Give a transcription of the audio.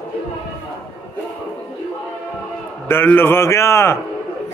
डर लगा क्या?